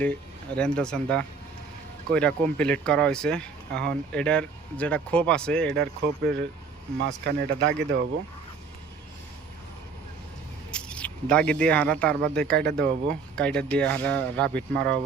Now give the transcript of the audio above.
রেন্দা সেন্দা কইরা কমপ্লিট করা হয়েছে। এখন এটার যেটা খোপ আছে, এটার খোপের মাঝখানে এটা দাগি দেওয়া হবো। দাগি দিয়ে হারা তার বাদে কাইটা দেওয়া হবো, কাইটা দিয়ে হারা রাপিট মারা হবো।